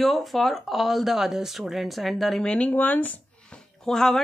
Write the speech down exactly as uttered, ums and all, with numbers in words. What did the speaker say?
For all the other students and the remaining ones who haven't.